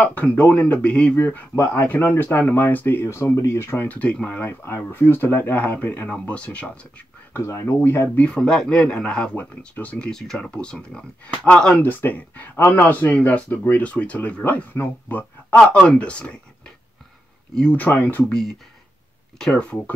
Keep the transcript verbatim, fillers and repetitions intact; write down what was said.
Condoning the behavior, but I can understand the mind state if somebody is trying to take my life. I refuse to let that happen, and I'm busting shots at you. Because I know we had beef from back then, and I have weapons, just in case you try to put something on me. I understand. I'm not saying that's the greatest way to live your life, no, but I understand you trying to be careful.